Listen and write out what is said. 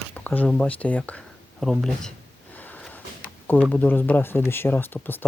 Покажу, бачите, як роблять. Коли буду розбирати в следующий раз, то поставлю.